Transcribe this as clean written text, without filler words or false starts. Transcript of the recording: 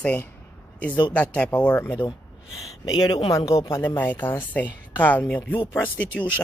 Seh, is that type of work mi do. Mi hear di woman go up on di mic and seh, call mi up, "You prostitution."